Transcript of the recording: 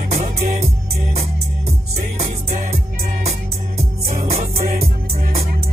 Again. Shady's back. Tell a friend.